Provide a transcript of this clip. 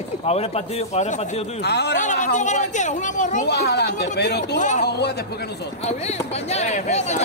Para ver el partido tuyo. Ahora vas a jugar. Tú vas adelante, pero tú vas a jugar después que nosotros. Ah, bien, mañana.